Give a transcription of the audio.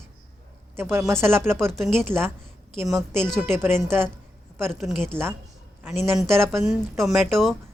ते मसाला आपला परतून घेतला की मग तेल सुटेपर्यंत परतून घेतला आणि नंतर आपण टोमॅटो.